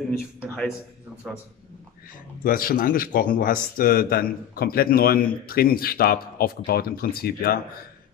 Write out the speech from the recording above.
Ich bin heiß wie sonst was. Du hast schon angesprochen, du hast deinen kompletten neuen Trainingsstab aufgebaut im Prinzip, ja.